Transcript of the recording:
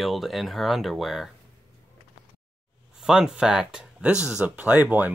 In her underwear. Fun fact, this is a Playboy.